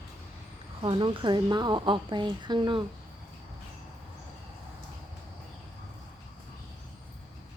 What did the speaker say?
ขอน้องเขยมาเอาออกไปข้างนอก